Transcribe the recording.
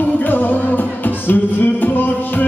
Srce plače.